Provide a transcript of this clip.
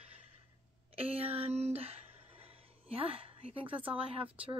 And yeah, I think that's all I have to